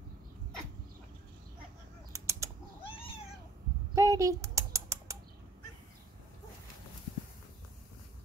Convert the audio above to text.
Birdie.